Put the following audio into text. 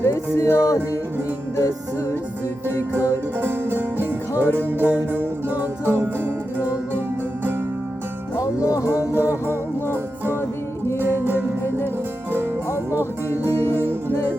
Beti aliminde sır zülfikarı, İnkarın boynuna da vuralım. Allah Allah Allah da diyelim hele, Allah birliğine.